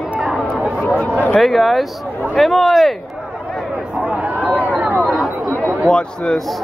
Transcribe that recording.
Hey guys, Emily! Watch this.